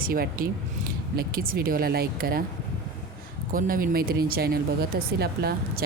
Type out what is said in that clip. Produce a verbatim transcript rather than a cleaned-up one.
वाटली नक्कीच व्हिडिओला लाईक करा. कोण नवीन मैत्रिणी चॅनल बघत असेल आपला.